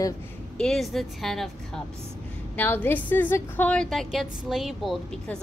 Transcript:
Is the Ten of Cups. Now, this is a card that gets labeled because